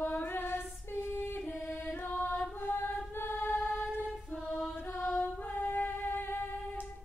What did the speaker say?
Speed it onward, let it float away.